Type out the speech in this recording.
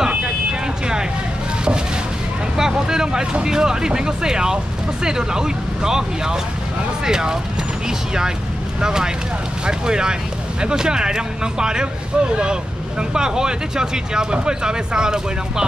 真正的，200块这拢共你处理好啊，你免阁洗后，阁洗就留去狗仔去后，毋阁洗后，你是来，六来，来八来，来阁啥来200了，好有无？200块的，这超市食卖80个，3个就卖200。